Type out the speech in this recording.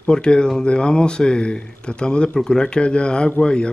Porque donde vamos tratamos de procurar que haya agua y